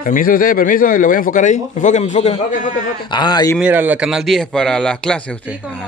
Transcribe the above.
Permiso usted, permiso, le voy a enfocar ahí. Enfóqueme, enfóqueme. Enfoque, enfoque, enfoque. Ah, ahí mira el canal 10 para las clases usted. Sí, como